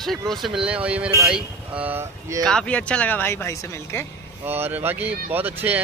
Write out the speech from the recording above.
Sheikh bro से मिलने, और ये मेरे भाई ये काफ़ी अच्छा लगा भाई से मिलके, और बाकी बहुत अच्छे हैं।